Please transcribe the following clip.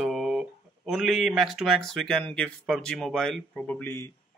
So only max to max we can give PUBG Mobile probably.